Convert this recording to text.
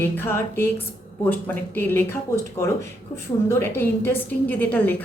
লেখা text post, মানে লেখা পোস্ট করো, খুব সুন্দর একটা ইন্টারেস্টিং যদি একটা লেখা।